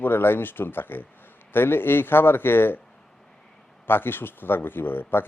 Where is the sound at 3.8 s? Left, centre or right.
Left.